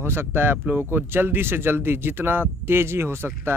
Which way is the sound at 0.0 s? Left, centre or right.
Right.